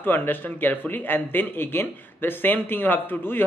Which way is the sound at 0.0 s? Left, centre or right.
Left.